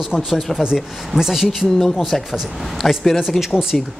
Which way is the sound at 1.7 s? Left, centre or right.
Centre.